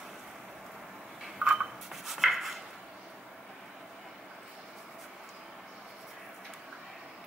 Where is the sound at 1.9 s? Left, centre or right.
Centre.